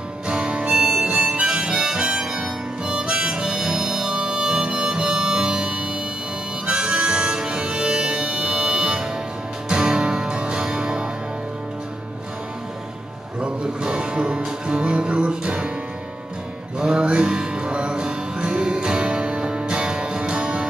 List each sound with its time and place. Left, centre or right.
0.3 s music: right
0.7 s harmonica: centre
9.7 s music: right
13.4 s music: right
16.7 s music: right